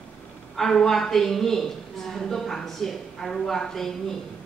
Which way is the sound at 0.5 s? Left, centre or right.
Centre.